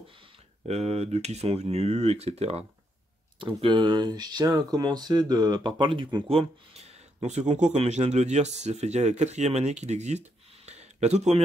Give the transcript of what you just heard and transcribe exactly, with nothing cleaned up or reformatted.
euh, de qui sont venus, et cetera. Donc euh, je tiens à commencer de, par parler du concours. Donc ce concours, comme je viens de le dire, ça fait déjà la quatrième année qu'il existe. La toute première